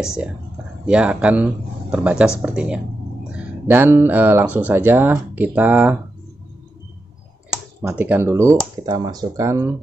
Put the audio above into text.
Ya. Dia akan terbaca seperti ini ya. Dan langsung saja kita matikan dulu, kita masukkan.